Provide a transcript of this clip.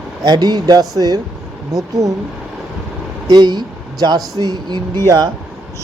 অ্যাডিডাসের নতুন এই jersey India.